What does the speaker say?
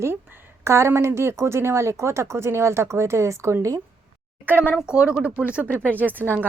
కారం అనేది ఎక్కువ తినే వాళ్ళు ఎక్కువ, తక్కువ తినే వాళ్ళు తక్కువ అయితే వేసుకోండి. ఇక్కడ మనం కోడిగుడ్డు పులుసు ప్రిపేర్ చేస్తున్నాం.